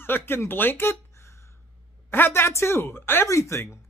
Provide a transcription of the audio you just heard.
Fucking blanket? I had that too. Everything.